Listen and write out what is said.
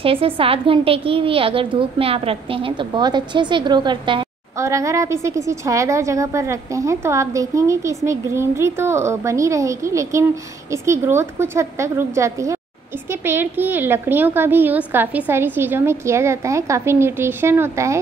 6 से 7 घंटे की भी अगर धूप में आप रखते हैं तो बहुत अच्छे से ग्रो करता है। और अगर आप इसे किसी छायादार जगह पर रखते हैं तो आप देखेंगे कि इसमें ग्रीनरी तो बनी रहेगी, लेकिन इसकी ग्रोथ कुछ हद तक रुक जाती है। इसके पेड़ की लकड़ियों का भी यूज़ काफ़ी सारी चीज़ों में किया जाता है, काफ़ी न्यूट्रिशन होता है।